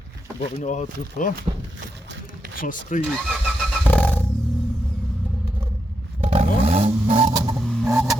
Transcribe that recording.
Бо в нього тут о, що стоїть. О.